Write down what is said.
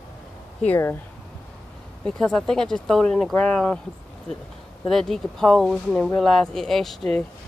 here, because I think I just threw it in the ground to let it decompose and then realized it actually